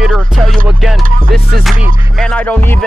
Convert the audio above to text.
Tell you again, this is me, and I don't even.